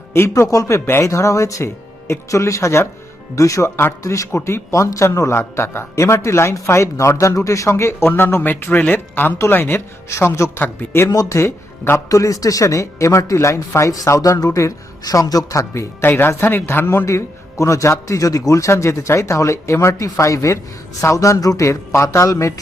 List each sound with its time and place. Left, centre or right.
0.1 s a man's voice: left
0.4 s speech: left
4.3 s speech: left
10.1 s speech: left
10.6 s speech: left
11.3 s speech: left
12.0 s speech: left
15.7 s speech: left
16.0 s speech: left
17.1 s speech: left